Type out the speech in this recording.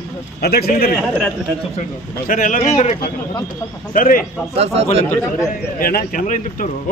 ಅಧ್ಯಕ್ಷ ನಿಂದ್ರಿ. ಸರ್, ಎಲ್ಲ ನಿಂದ್ರಿ. ಸರಿ ಅಣ್ಣ, ಕ್ಯಾಮ್ರಾ ಹಿಂದಕ್ಕೆ.